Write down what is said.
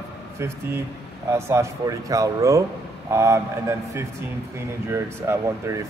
50 slash 40 cal row, and then 15 clean and jerks at 135.